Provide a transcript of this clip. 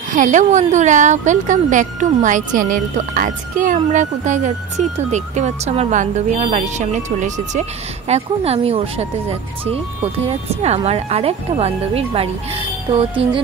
Hello বন্ধুরা, welcome back to my channel. তো আজকে আমরা কোথায় যাচ্ছি তো দেখতে পাচ্ছ আমার বান্ধবী আমার বাড়ির সামনে চলে এসেছে। এখন আমি ওর সাথে যাচ্ছি। কোথায় যাচ্ছি? আমার আরেকটা বান্ধবীর বাড়ি। তো তিনজন।